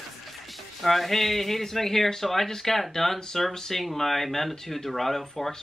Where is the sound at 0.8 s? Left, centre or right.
Centre.